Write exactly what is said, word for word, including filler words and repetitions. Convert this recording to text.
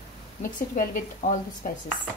Mix it well with all the spices.